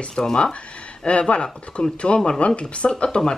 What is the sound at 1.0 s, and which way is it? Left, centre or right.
Speech, left.